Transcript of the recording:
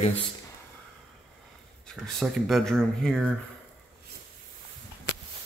It's our second bedroom here.